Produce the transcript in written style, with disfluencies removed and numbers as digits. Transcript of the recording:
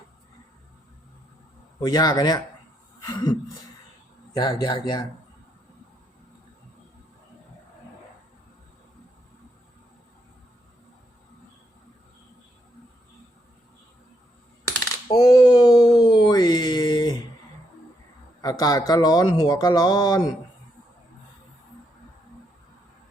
โอ้ยากอะเนี่ย ยากยากยาก โอ้ย อากาศก็ร้อนหัวก็ร้อน